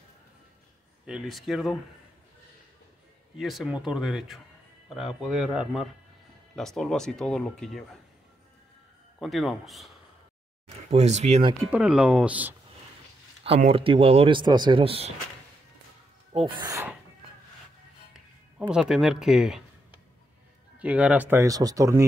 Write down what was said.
El izquierdo y ese motor derecho para poder armar las tolvas y todo lo que lleva. Continuamos. Pues bien, aquí para los amortiguadores traseros off, vamos a tener que llegar hasta esos tornillos.